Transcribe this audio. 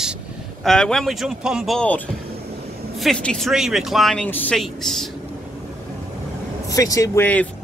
When we jump on board, 53 reclining seats fitted with